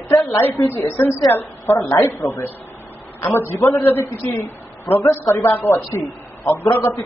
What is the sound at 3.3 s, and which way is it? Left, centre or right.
A woman's voice, left.